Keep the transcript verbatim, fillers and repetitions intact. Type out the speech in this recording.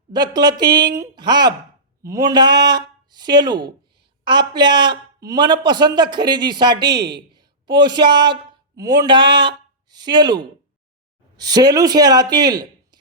The clothing hub, Mondha, Selu. आपल्या मनपसंत खरेदीसाठी पोशाख, मोंढा, सेलू. सेलू शहरातील.